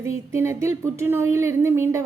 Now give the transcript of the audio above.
இத்தினத்தில் புற்றுநோயில் இருந்து மீண்டவர்கள்.